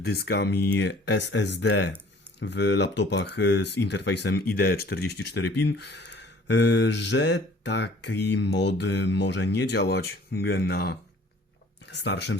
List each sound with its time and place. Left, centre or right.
0.0 s speech: left